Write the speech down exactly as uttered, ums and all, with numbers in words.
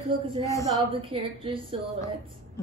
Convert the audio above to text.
Cool because it has all the characters' silhouettes.